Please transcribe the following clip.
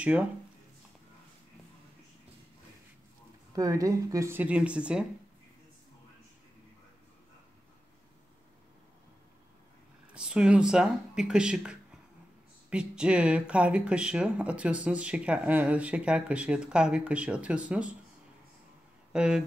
Böyle göstereyim size. Suyunuza bir kaşık, bir kahve kaşığı atıyorsunuz. Şeker kaşığı ya da kahve kaşığı atıyorsunuz.